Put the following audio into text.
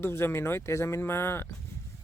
જમીન હોય તે જમીનમાં.